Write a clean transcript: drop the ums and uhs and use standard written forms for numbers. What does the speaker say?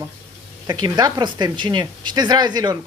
Таким, да, простим чи ні? Чи ти зразу зеленку?